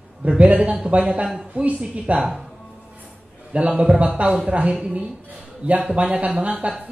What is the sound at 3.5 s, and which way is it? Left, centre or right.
A woman's voice, right.